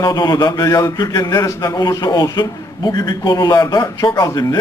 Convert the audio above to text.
Anadolu'dan veya da Türkiye'nin neresinden olursa olsun bu gibi konularda çok azimli.